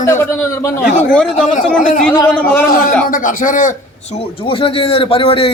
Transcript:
ഇത് ഒരു ദിവസം കൊണ്ട് ചീഞ്ഞു പോകുന്ന മുതലൊന്നുമല്ല. കർഷകരെ ചൂഷണം ചെയ്യുന്ന ഒരു പരിപാടി.